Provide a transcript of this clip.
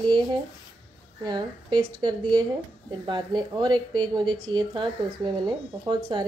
लिए हैं, यहाँ पेस्ट कर दिए हैं। फिर बाद में और एक पेज मुझे चाहिए था तो उसमें मैंने बहुत सारे।